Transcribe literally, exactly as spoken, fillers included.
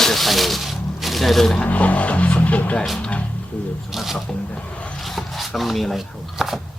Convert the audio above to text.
จะใส่ นี่ได้ด้วยนะฮะพวก scope ได้นะคือสามารถปรับตรงนี้ได้ ถ้ามันมีอะไรครับผม